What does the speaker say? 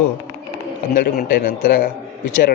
12 ಗಂಟೆ ನಂತರ ವಿಚಾರಣೆ.